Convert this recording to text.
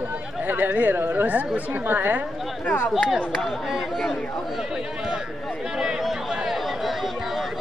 È vero, rosso così, ma è? Bravo. Così è strano.